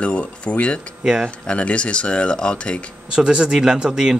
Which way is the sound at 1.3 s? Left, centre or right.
Centre.